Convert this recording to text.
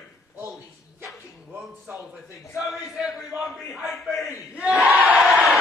All this yucking won't solve a thing. So is everyone behind me? Yeah!